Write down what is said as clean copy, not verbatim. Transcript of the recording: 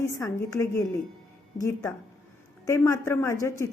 सांगितले गेले. गीता. ते मात्र माझ्या.